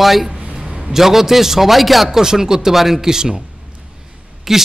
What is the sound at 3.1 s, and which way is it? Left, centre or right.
Speech, right.